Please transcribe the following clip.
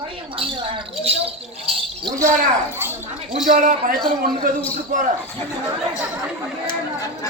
பூஞ்சாலா பூஞ்சாலா பயத்துல ஒண்ணுக்கு எதுவும் விட்டு போற.